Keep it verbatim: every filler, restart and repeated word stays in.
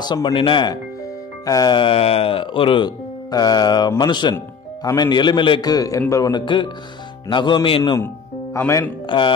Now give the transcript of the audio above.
வாசம் பண்ணின ஒரு மனுஷன், ஆமென், எலிமெலேக்கு என்பவனுக்கு நகோமி என்னும், ஆமென்.